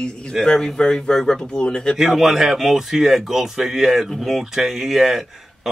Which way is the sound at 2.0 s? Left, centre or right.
Centre.